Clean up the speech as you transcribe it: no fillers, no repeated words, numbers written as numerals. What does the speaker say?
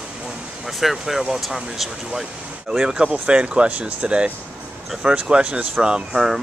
My favorite player of all time is Reggie White. We have a couple fan questions today. The first question is from Herm.